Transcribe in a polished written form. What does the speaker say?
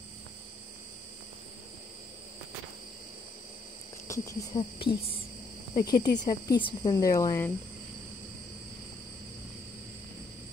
The kitties have peace. The kitties have peace within their land.